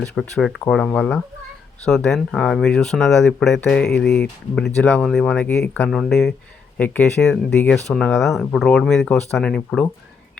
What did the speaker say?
Specs పెట్టుకోవడం వల్ల. So then మీరు చూస్తున్నారు కదా, ఇప్పుడైతే ఇది బ్రిడ్జ్ లాగా ఉంది మనకి. ఇక్కడ నుండి ఎక్కేసి దిగేస్తున్నా కదా, ఇప్పుడు రోడ్ మీదకి వస్తాను నేను ఇప్పుడు.